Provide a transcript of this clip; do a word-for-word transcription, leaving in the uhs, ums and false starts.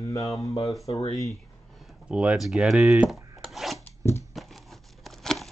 Number three. Let's get it.